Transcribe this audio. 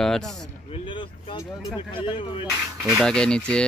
उठा के नीचे।